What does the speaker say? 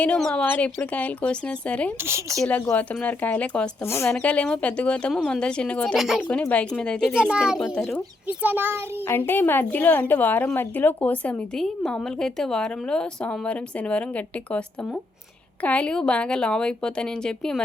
నేను మా వారు ఎప్పుడు కాయలు కోసినా సరే ఇలా గోతంన్నర కాయలే కోస్తాము. వెనకాలేమో పెద్ద గోతము, ముందర చిన్న గోతం పెట్టుకుని బైక్ మీద అయితే తీసుకెళ్ళిపోతారు. అంటే మధ్యలో అంటే వారం మధ్యలో కోసాము ఇది. మామూలుగా అయితే వారంలో సోమవారం శనివారం గట్టి కోస్తాము. కాయలు బాగా లావు అయిపోతాయని చెప్పి.